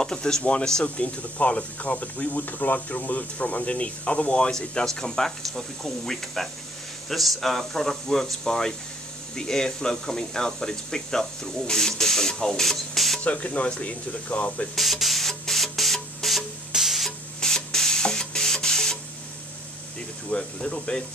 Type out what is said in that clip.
Lot of this wine is soaked into the pile of the carpet. We would like to remove it from underneath. Otherwise, it does come back. It's what we call Wickback. This product works by the airflow coming out, but it's picked up through all these different holes. Soak it nicely into the carpet. Leave it to work a little bit.